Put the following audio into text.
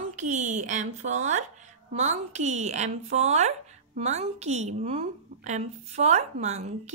Monkey, M for monkey, M for monkey, M for monkey.